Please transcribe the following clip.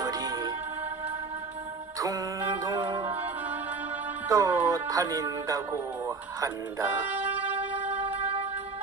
둥둥 떠다닌다고 한다.